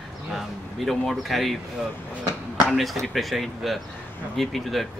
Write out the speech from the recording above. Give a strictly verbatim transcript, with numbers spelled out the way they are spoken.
Um, we don't want to carry uh, uh, unnecessary pressure into the deep into the.